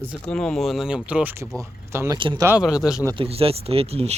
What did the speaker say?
Зекономили на ньому трошки, бо там на кентаврах, навіть на тих взять, стоять інші.